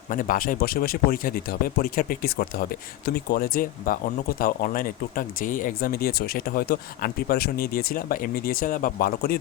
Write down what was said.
মানে বাসায় বসে বসে পরীক্ষা দিতে হবে, পরীক্ষার প্র্যাকটিস করতে হবে। তুমি কলেজে বা অন্য কোথাও অনলাইনে টুকটাক যেই এক্সামে দিয়েছো সেটা হয়তো আনপ্রিপারেশন নিয়ে দিয়েছিলে বা এমনি দিয়েছিলে বা ভালো করে।